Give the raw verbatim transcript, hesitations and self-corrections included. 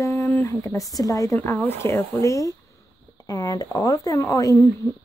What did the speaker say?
Them. I'm gonna slide them out carefully, and all of them are in.